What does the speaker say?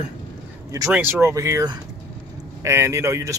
Your drinks are over here, and you know, you're just